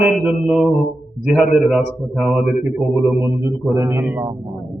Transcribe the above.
জন্য জিহাদের রাজপথে আমাদেরকে কবুল ও মঞ্জুর করে নিন।